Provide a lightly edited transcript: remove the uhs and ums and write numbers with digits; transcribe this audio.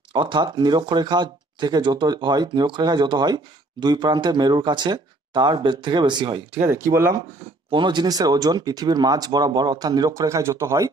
অর্থাৎ নিরক্ষরেখা থেকে যত হয়, নিরক্ষরেখায় যত হয় দুই প্রান্তে মেরুর কাছে তার থেকে বেশি হয়। ঠিক আছে, কি বললাম? কোনো জিনিসের ওজন পৃথিবীর মাঝ বরাবর অর্থাৎ নিরক্ষরেখায় যত হয়।